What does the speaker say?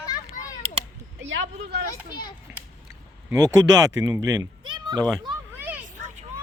Я буду зараз тут. Ну а куди ти? Ну блін. Давай.